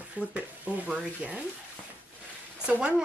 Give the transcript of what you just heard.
Flip it over again. So one